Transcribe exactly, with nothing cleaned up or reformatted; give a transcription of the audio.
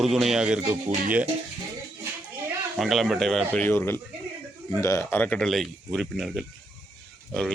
உறுதுணையாக இருக்கக்கூடிய மங்கலம்பேட்டை பெரியோர்கள், இந்த அறக்கட்டளை உறுப்பினர்கள் அவர்கள்.